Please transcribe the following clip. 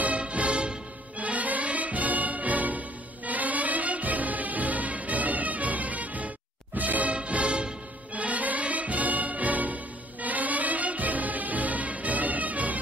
(no speech)